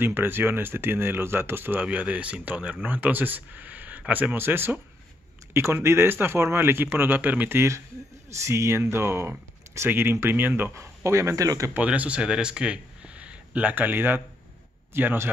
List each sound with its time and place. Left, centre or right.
0.0 s a man's voice: right
7.5 s a man's voice: right
11.1 s speech: right
11.7 s speech: right